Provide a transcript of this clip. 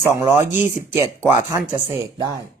227 กว่าท่านจะเสกได้